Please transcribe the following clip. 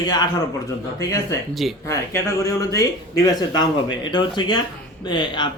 18 পর্যন্ত, ঠিক আছে? জি। হ্যাঁ, ক্যাটাগরি অনুযায়ী ডিভাইসের দাম হবে। এটা হচ্ছে গিয়া।